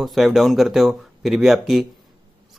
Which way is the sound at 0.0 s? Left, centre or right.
Centre.